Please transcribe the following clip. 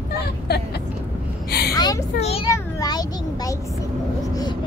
I'm scared of riding bicycles.